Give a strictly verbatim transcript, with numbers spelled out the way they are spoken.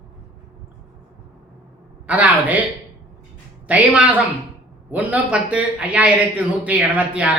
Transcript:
அதாவது தை மாதம் ஒன்று பத்து ஐயாயிரத்தி நூற்றி இருபத்தி ஆறு.